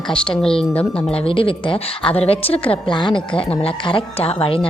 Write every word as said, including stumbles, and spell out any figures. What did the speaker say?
கஷ்டங்களிலிருந்தும் நம்மளை விடுவித்து அவர் வச்சிருக்கிற பிளானுக்கு நம்மளை கரெக்டாக வழி.